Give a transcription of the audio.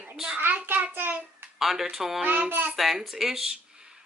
Undertone scent-ish.